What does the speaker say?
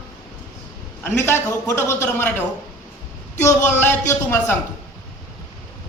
आणि मी काय खोटं बोलतो रे मराठा हो? तो बोललाय ते तुम्हाला सांगतो.